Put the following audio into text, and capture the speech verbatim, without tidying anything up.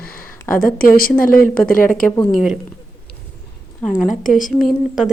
അത് അത്യാവശ്യം നല്ല വലുപ്പത്തിലിടയ്ക്ക് പൊങ്ങി വരും. അങ്ങനെ അത്യാവശ്യം മീൻ.